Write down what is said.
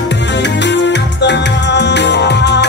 (no speech)